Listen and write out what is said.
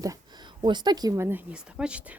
Ось такі в мене гнізда, бачите?